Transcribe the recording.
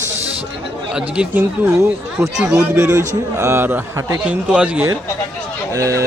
আজকে কিন্তু প্রচুর রোদ বেরোয়ছে, আর হাটে কিন্তু আজকের।